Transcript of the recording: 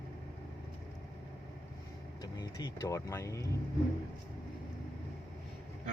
จะมีที่จอดไหม